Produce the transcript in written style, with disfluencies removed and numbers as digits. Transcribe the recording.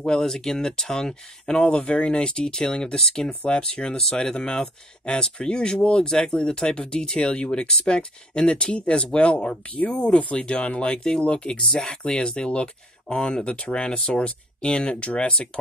Well as, again, the tongue and all the very nice detailing of the skin flaps here on the side of the mouth, as per usual, exactly the type of detail you would expect. And the teeth as well are beautifully done. Like, they look exactly as they look on the Tyrannosaurs in Jurassic Park.